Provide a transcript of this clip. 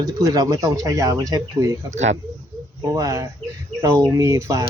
พืชเราไม่ต้องใช้ยาไม่ใช้ปุ๋ยครับ ครับ เพราะว่าเรามีฟาง